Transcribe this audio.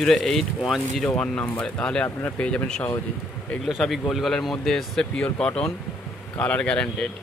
08101 নাম্বারে, তাহলে আপনারা পেয়ে যাবেন সহজেই। এগুলো সবই গোল গলার মধ্যে এসছে, pure cotton, colour guaranteed.